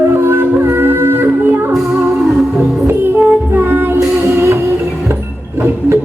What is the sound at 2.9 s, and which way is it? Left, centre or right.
Music, right.